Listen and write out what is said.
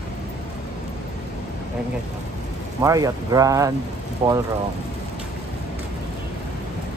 Ayan guys, oh. Marriott Grand Ballroom.